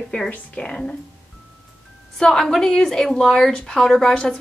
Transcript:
Fair skin. So I'm going to use a large powder brush. That's